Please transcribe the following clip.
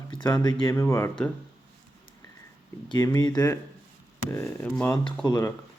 Bir tane de gemi vardı. Gemiyi de mantık olarak.